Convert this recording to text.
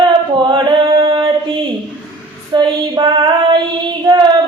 फोडती सईबाई ग.